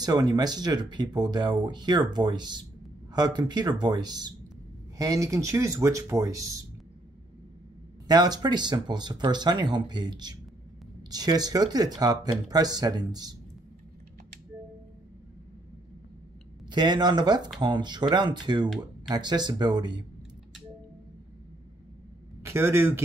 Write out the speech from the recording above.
So when you message other people, they'll hear a voice, a computer voice, and you can choose which voice. Now it's pretty simple, so first on your home page, just go to the top and press settings. Then on the left column, scroll down to accessibility. Go to